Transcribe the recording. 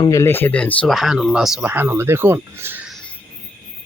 সঙ্গে লিখে দেন সুবহানাল্লাহ সুবহানাল্লাহ। দেখুন।